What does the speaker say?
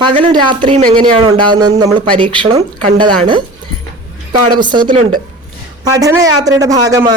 പകലും രാത്രിയും എങ്ങനെയാണ് ഉണ്ടാകുന്നതെന്ന് നമ്മൾ പരീക്ഷണം കണ്ടതാണ്, പാഠപുസ്തകത്തിലുണ്ട്. പഠനയാത്രയുടെ ഭാഗമായി.